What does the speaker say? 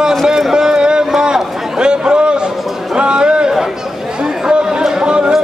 Με αίμα, εμπρός, λαέ, σήκω και.